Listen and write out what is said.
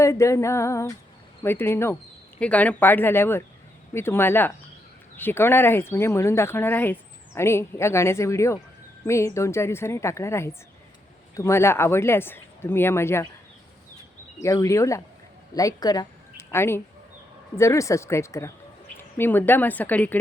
वदना. मैत्रिणींनो, हे गाणं पाठ झाल्यावर मी तुम्हाला शिकवणार आहेच, म्हणजे म्हणून दाखवणार आहेच आणि या गाण्याचा व्हिडिओ मी 2-4 दिवसांनी टाकणार आहेच. तुम्हाला आवडल्यास तुम्ही या माझ्या या व्हिडिओला लाईक करा आणि जरूर सबस्क्राईब करा. मी मुद्दाम आज सकाळी इकडे.